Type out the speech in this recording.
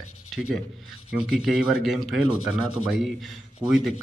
ठीक है, क्योंकि कई बार गेम फेल होता है ना तो भाई कोई दिक्कत।